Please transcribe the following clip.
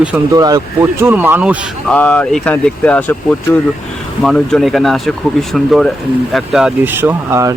সুন্দর আর প্রচুর মানুষ আর এখানে দেখতে আসে, প্রচুর মানুষজন এখানে আসে। খুবই সুন্দর একটা দৃশ্য। আর।